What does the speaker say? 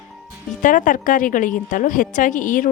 ಇತರ ತರಕಾರಿಗಳಿಗಿಂತಲೂ ಹೆಚ್ಚಾಗಿ.